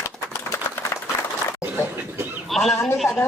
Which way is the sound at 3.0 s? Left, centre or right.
Left.